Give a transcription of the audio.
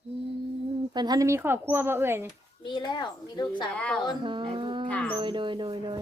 เพิ่นทันได้มีครอบครัวบ่เอ่ยนี่ มีแล้วมีลูกสามคน ได้ลูกสาม โดยโดยโดยโดย